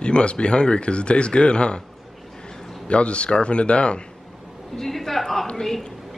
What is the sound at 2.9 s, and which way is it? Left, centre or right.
Speech, left.